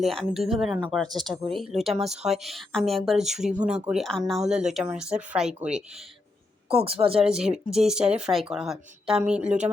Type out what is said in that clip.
আমি দুইভাবে রান্না করার চেষ্টা করি। লইটা মাছ হয় আমি একবার ঝুরি ভুনা করি, আর না হলে লইটা মাছের ফ্রাই করি, কক্সবাজারে যে স্টাইলে ফ্রাই করা হয়। তা আমি লইটা।